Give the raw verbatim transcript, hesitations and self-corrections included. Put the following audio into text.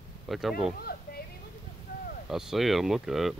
I think I'm going. Look, baby, look at the sun. I see it. I'm looking at it.